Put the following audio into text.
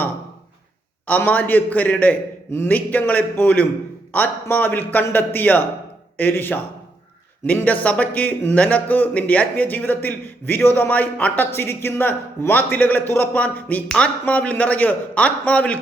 അമാലേക്യരുടെ നീക്കങ്ങളെപ്പോലും ആത്മാവിൽ കണ്ടെത്തിയ എലീശ, നിന്റെ സഭയ്ക്ക്, നിനക്ക്, നിന്റെ ആത്മീയ ജീവിതത്തിൽ വിരോധമായി അടച്ചിരിക്കുന്ന വാതിലുകളെ തുറപ്പാൻ നീ ആത്മാവിൽ നിറയെ, ആത്മാവിൽ.